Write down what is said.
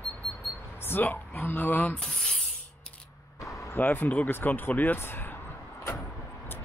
So, wunderbar. Reifendruck ist kontrolliert.